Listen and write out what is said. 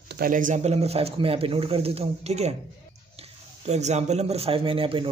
तो पहले example number 5 को मैं यहाँ पे नोट कर देता हूँ, ठीक है। तो एग्जाम्पल नंबर 5 मैंने यहाँ पे नोट।